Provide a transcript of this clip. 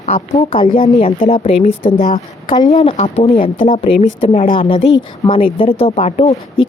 అప్పు కళ్యాణ్ని ఎంతలా ప్రేమిస్తుందా, కళ్యాణ్ అప్పుని ఎంతలా ప్రేమిస్తున్నాడా అన్నది మన ఇద్దరితో పాటు ఈ